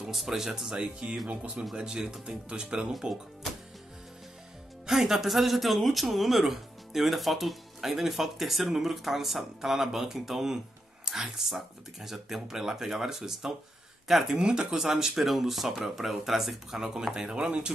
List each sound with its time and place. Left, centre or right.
0.1 s speech: centre
0.7 s speech: right
2.2 s speech: right
4.8 s speech: centre
14.4 s speech: centre
17.3 s speech: right